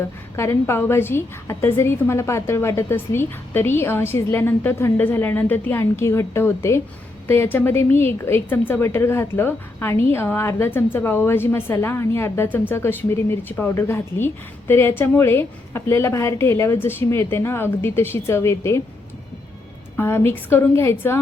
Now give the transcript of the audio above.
कारण पावभाजी आता जरी तुम्हाला पातळ वाटत असली तरी शिजल्यानंतर, थंड झाल्यानंतर ती आणखी घट्ट होते. तर याच्यामध्ये मी एक चमचा बटर घातलं आणि अर्धा चमचा पावभाजी मसाला आणि अर्धा चमचा कश्मीरी मिरची पावडर घातली. तर याच्यामुळे आपल्याला बाहेर ठेवल्यावर जशी मिळते ना, अगदी तशी चव येते. मिक्स करून घ्यायचं.